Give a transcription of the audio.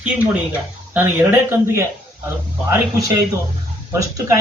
Scheme ನೋಡಿ, ಈಗ ನನಗೆ ಎರಡೇ ಕಂತಿಗೆ ಅದು ಭಾರಿ ಖುಷಿ ಆಯಿತು. ಫಸ್ಟ್ ಕಾಯಿ.